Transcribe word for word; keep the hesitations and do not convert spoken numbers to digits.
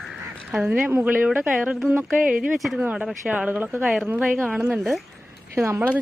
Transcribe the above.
അതിന് മുകളിലൂടെ കയറരുതെന്നൊക്കെ എഴുതി വെച്ചിരുന്നു അവിടെ. പക്ഷേ ആളുകളൊക്കെ കയറുന്നതായി കാണുന്നുണ്ട്. പക്ഷെ നമ്മളത്.